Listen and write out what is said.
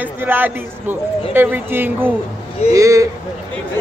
Still like this, but everything good. Yeah.